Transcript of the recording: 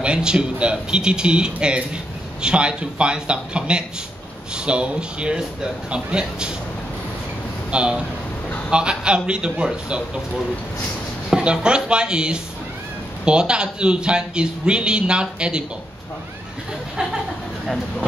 Went to the PTT and tried to find some comments. So here's the comments. I'll read the words, so don't worry. The first one is, 国大自助餐 is really not edible.